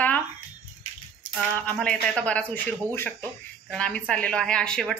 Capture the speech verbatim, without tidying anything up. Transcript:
आम्हाला येता येता बराच उशीर होऊ शकतो, कारण आम्ही चाललेलो आहे. आज शेवट.